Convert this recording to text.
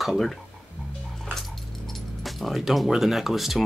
Colored. I don't wear the necklace too